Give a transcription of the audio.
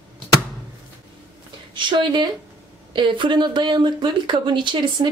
Şöyle fırına dayanıklı bir kabın içerisine.